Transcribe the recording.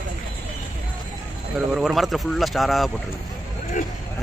ஒரு மரத்தில் ஃபுல்லாக ஸ்டாராக போட்டிருக்கு.